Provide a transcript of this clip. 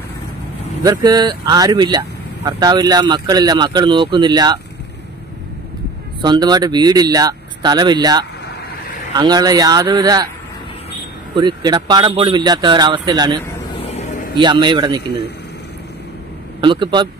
ഇവർക്ക് ആരുമില്ല, ഭർത്താവില്ല, മക്കളില്ല, മക്കൾ നോക്കുന്നില്ല, സ്വന്തമായിട്ട് വീടില്ല, സ്ഥലമില്ല, അങ്ങനെയുള്ള യാതൊരുവിധ ഒരു കിടപ്പാടം പോലും ഇല്ലാത്ത ഒരവസ്ഥയിലാണ് ഈ അമ്മ ഇവിടെ നിൽക്കുന്നത്. നമുക്കിപ്പോൾ